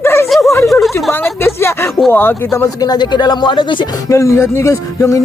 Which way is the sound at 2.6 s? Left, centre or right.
Left.